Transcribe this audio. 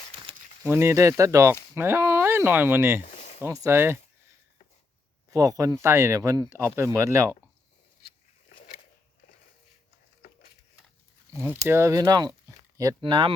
มื้อนี้ได้แต่ดอกน้อยๆ มื้อนี้สงสัยพวกคนใต้เนี่ยเพิ่นเอาไปหมดแล้ว เจอพี่น้อง เห็ดน้ำ